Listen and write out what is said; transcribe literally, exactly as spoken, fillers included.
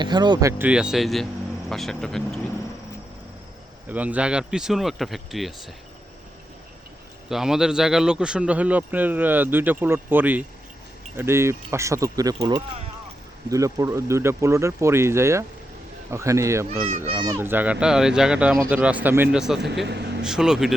এখানেও ফ্যাক্টরি আছে, এই যে পাশে একটা ফ্যাক্টরি এবং জায়গার পিছনেও একটা ফ্যাক্টরি আছে। তো আমাদের জায়গার লোকেশনটা হলো আপনার দুইটা প্লট পরই, এটি পাঁচ শতক করে প্লট, দুইটা দুইটা প্লটের পরেই যাইয়া ওখানেই আপনার আমাদের জায়গাটা। আর এই জায়গাটা আমাদের রাস্তা মেইন রাস্তা থেকে ষোলো ফিটের।